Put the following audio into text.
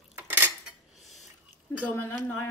โดนมันน้อยๆ